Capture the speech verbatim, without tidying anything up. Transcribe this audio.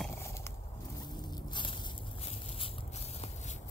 (no speech)